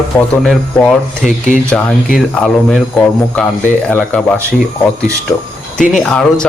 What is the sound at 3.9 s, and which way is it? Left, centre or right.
Speech, centre.